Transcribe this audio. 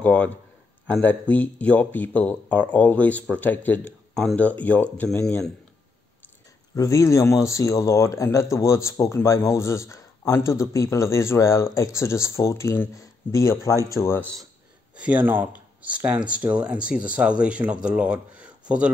God, and that we, your people, are always protected under your dominion. Reveal your mercy, O Lord, and let the words spoken by Moses unto the people of Israel, Exodus 14, be applied to us. Fear not, stand still and see the salvation of the Lord, for the